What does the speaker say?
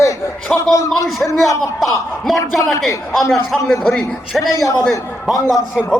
সকল মানুষের নিরাপত্তা মর্যাদাকে আমরা সামনে ধরি, সেটাই আমাদের বাংলাদেশের।